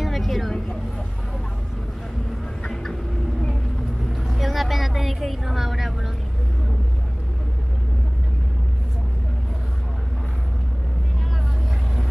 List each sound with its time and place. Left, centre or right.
0.0 s vehicle: centre
2.7 s vehicle: centre
4.3 s vehicle: centre